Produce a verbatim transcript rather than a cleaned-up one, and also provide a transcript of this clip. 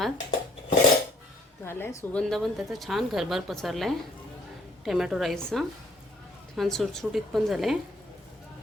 झाला आहे. सुगंध पण त्याचा छान घरभर पसरला आहे. टॅमॅटो राईसचा छान सुटसुटीत पण झालं आहे.